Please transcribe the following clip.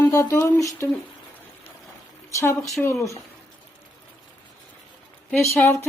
Da doğmuştum. Çabuk şey olur. 5-6.